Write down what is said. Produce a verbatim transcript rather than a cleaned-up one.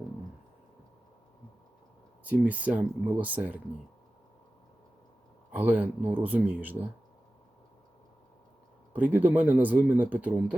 Ці місця милосердні. Але, ну, розумієш, да? Прийди до мене, назви мене Петром. Та.